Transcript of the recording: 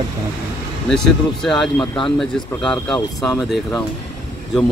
निश्चित रूप से आज मतदान में जिस प्रकार का उत्साह मैं देख रहा हूँ, जो।